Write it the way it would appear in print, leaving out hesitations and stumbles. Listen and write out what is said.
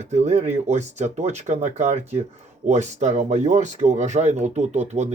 Артилерії, ось ця точка на карті, ось Старомайорське, Урожайне, отут от вони.